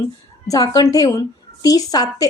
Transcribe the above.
झाकण ठेवून ती 7 ते